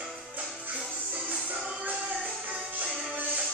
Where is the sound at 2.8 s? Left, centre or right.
Right.